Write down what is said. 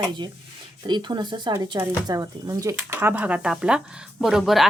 पाहिजे. तर इथून असं 4.5 इंचावरती, म्हणजे हा भाग आता आपला बरोबर.